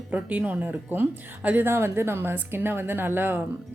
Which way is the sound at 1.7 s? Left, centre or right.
Right.